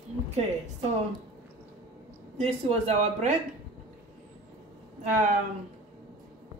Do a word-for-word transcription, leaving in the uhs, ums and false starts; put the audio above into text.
Okay, so this was our bread. Um,